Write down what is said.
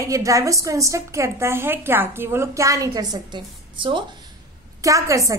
ये ड्राइवर्स को इंस्ट्रक्ट करता है क्या कि वो लोग क्या नहीं कर सकते। सो क्या कर सकते।